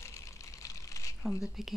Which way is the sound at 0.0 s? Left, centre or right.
Left.